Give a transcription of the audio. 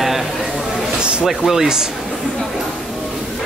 Slick Willies.